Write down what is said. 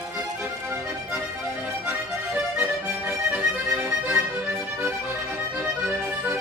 (no speech)